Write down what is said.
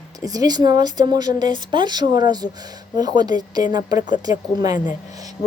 Звісно, у вас це може не з першого разу виходити, наприклад, як у мене.